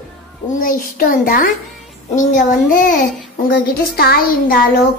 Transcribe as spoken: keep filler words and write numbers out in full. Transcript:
உங்கள் இஷ்டம்தான். நீங்கள் வந்து உங்ககிட்ட ஸ்டார் இருந்தாலோ.